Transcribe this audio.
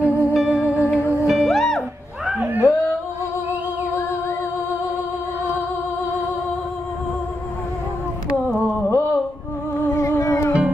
No.